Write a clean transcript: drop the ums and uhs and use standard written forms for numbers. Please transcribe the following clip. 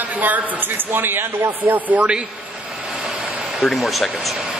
Wired for 220 and or 440. 30 more seconds.